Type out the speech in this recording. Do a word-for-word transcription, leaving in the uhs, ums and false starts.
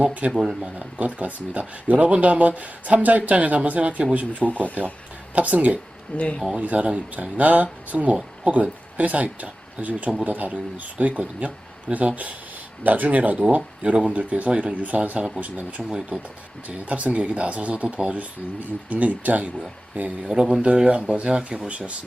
주목해 볼 만한 것 같습니다. 여러분도 한번 삼자 입장에서 한번 생각해 보시면 좋을 것 같아요. 탑승객, 네. 어, 이 사람 입장이나 승무원 혹은 회사 입장, 사실 전부 다 다를 수도 있거든요. 그래서 나중에라도 여러분들께서 이런 유사한 상을 보신다면 충분히 또 이제 탑승객이 나서서 또 도와줄 수 있는, 있는 입장이고요. 예, 여러분들 한번 생각해 보셨으면.